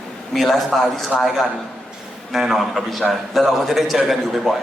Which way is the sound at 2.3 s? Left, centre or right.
Centre.